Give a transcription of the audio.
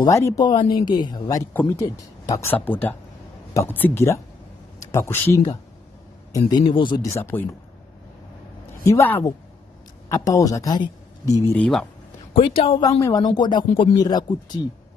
Varipo vanenge vari committed pakusapota, pakutsigira, pakushinga, and then vozodisappointwa. Ivavo apawo zvakare divi reivavo. Koitawo vamwe vanongoda kungomirira kuti.